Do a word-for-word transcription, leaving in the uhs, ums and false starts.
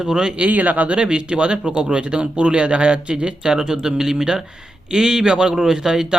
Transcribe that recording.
এই এলাকা ধরে বৃষ্টিপাতের প্রকোপ রয়েছে। দেখুন, পুরুলিয়া দেখা যাচ্ছে যে তেরো চোদ্দো মিলিমিটার, এই ব্যাপারগুলো রয়েছে। তাই।